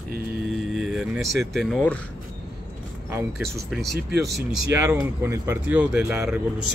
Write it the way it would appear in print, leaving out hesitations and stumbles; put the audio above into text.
Y en ese tenor, aunque sus principios iniciaron con el Partido de la Revolución,